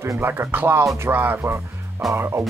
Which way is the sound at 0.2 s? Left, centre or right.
Right.